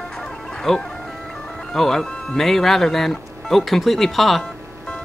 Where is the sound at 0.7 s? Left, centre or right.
Centre.